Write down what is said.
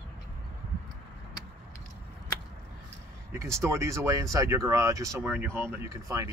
You can store these away inside your garage or somewhere in your home that you can find